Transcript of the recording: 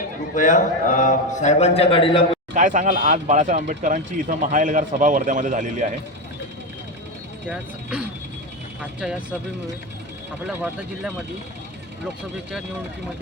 कृपया साहेबांच्या गाडीला. काय सांगाल, आज बाळासाहेब आंबेडकरांची इथं महाएल्गार सभा वर्ध्यामध्ये झालेली आहे. त्याच आजच्या या सभेमुळे आपल्या वर्धा जिल्ह्यामध्ये लोकसभेच्या निवडणुकीमध्ये.